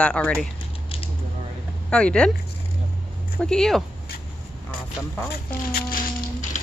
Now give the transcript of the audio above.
That already. Oh, you did? Yep. Look at you. Awesome possum.